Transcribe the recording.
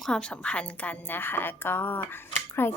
ความสัมพันธ์กันนะคะ ก็ใคร